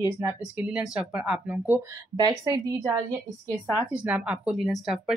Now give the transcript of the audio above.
ये जनाब इसके लीलन स्टफ पर आप लोगों को बैक साइड दी जा रही है। इसके साथ ही जनाब आपको लीलन स्टफ पर।